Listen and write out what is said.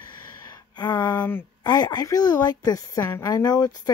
I really like this scent. I know it's the